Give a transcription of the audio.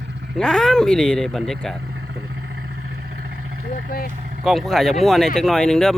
งามอีหลีเด้บรรยากาศ กล้องผู้ขายจากมั่วในจักหน่อยหนึ่งเด้อ